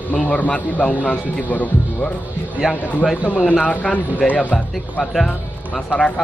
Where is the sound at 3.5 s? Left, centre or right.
Left.